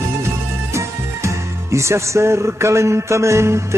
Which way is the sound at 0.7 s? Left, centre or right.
Right.